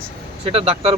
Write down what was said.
সেটা ডাক্তার।